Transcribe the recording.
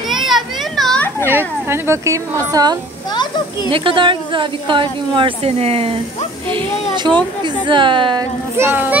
Evet, hani bakayım Masal. Ne kadar güzel bir kalbin var senin. Çok güzel Masal.